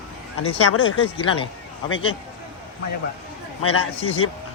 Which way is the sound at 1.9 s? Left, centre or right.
Left.